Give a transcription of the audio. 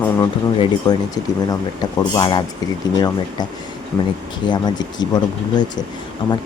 উনুন টুনুন রেডি করে নিচ্ছি, ডিমের অমলেটটা করবো। আর আজকে যে ডিমের অমলেটটা মানে খেয়ে আমার যে কী বড় ভুল হয়েছে আমার।